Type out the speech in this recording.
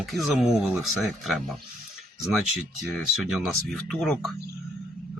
Замовили, все як треба. Значить, сьогодні у нас вівторок.